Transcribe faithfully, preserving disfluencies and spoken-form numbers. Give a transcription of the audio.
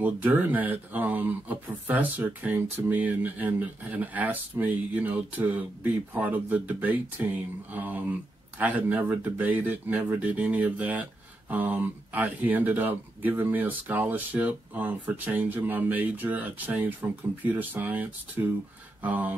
Well, during that, um, a professor came to me and, and, and asked me, you know, to be part of the debate team. Um, I had never debated, never did any of that. Um, I, he ended up giving me a scholarship um, for changing my major. I changed from computer science to um,